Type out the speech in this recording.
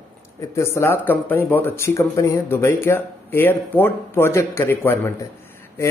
इत्तिसालात company बहुत अच्छी company है, दुबई का एयरपोर्ट प्रोजेक्ट का रिक्वायरमेंट है।